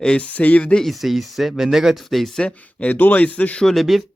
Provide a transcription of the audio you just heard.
seyirde ise hisse ve negatifte ise dolayısıyla şöyle bir